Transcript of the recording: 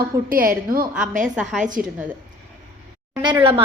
കുട്ടിയായിരുന്നു അമ്മയെ സഹായിച്ചിരുന്നത്. കണ്ണനുള്ള.